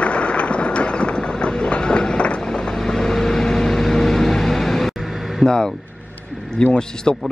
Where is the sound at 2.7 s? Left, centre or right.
Centre.